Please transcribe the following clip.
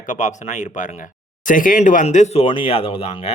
Backup ஆப்ஷனாக இருப்பாருங்க. Second வந்து சோனு யாதவ் தாங்க.